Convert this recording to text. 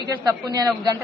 Tickets తక్కువ అని ఒక గంట.